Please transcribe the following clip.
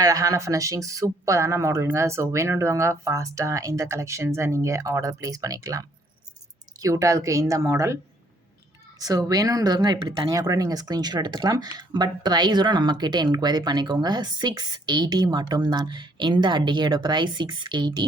அழகான ஃபினிஷிங், சூப்பரான மாடலுங்க. ஸோ வேணுன்றவங்க ஃபாஸ்ட்டாக இந்த கலெக்ஷன்ஸை நீங்கள் ஆர்டர் ப்ளேஸ் பண்ணிக்கலாம். க்யூட்டாக இருக்குது இந்த மாடல். ஸோ வேணுன்றவங்க இப்படி தனியாக கூட நீங்கள் ஸ்க்ரீன்ஷாட் எடுத்துக்கலாம். பட் ப்ரைஸோட நம்மக்கிட்ட என்கொயரி பண்ணிக்கோங்க. 680 மட்டும்தான் இந்த அட்டிகையோட ப்ரைஸ், 680.